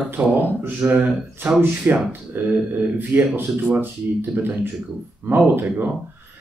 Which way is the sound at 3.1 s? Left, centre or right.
Right.